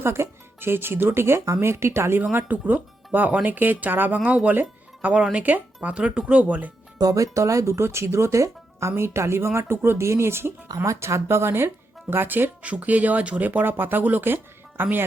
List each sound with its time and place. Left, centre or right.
0.0 s speech: right
2.5 s speech: right
4.2 s speech: right
4.5 s music: right
5.3 s speech: right
5.9 s speech: right
7.2 s speech: right
10.0 s speech: right
10.8 s speech: right
12.6 s speech: right